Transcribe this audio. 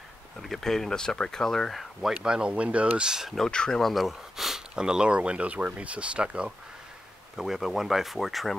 It'll get painted in a separate color. White vinyl windows, no trim on the lower windows where it meets the stucco. But we have a 1x4 trim.